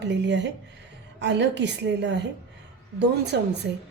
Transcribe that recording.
कापलेली आहे, आलं किसलेलं आहे, 2 चमचे.